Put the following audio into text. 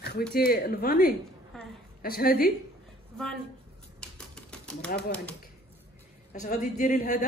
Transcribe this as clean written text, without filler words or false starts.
خويتي ال vanille. اش هادي؟ Vanille. برافو عليك. اش غادي ديري لهذا؟